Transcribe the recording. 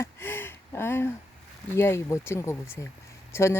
아유, 이 아이 멋진 거 보세요. 저는.